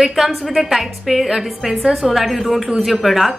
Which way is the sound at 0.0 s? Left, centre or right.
Centre.